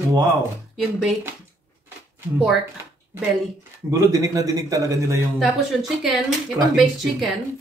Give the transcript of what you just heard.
Wow. Yung baked pork belly. Siguro dinig na dinig talaga nila yung Tapos yung chicken, itong baked chicken.